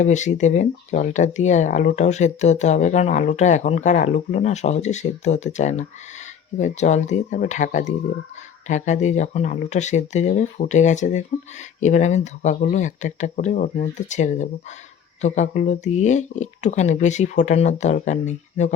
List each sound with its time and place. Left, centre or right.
0.0 s speech: left